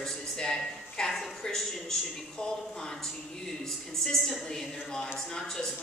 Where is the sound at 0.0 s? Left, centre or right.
Centre.